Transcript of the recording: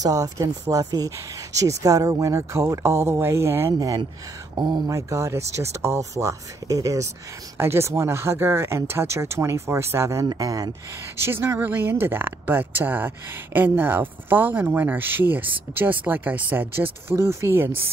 Soft and fluffy. She's got her winter coat all the way in, and oh my God, it's just all fluff. It is, I just want to hug her and touch her 24/7, and she's not really into that. But in the fall and winter, she is just like I said, just floofy and